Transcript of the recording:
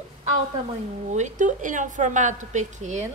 Ao tamanho 8, ele é um formato pequeno.